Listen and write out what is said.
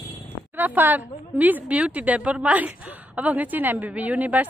Photographer Miss Beauty Debbarma. Abo hwnkhe chini MBB University.